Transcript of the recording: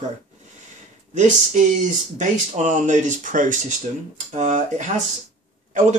Pro. This is based on our Nodiz Pro system. It has all the